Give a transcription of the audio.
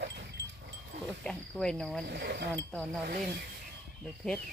โอ้ ก้านกล้วยนอน นอนต่อนอนเล่น ดูเพชร